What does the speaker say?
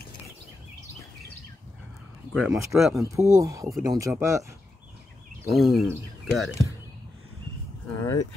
Grab my strap and pull. Hope it don't jump out. Boom, got it. All right.